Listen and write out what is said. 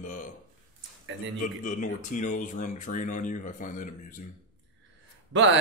And then the Nortinos run the train on you. I find that amusing. But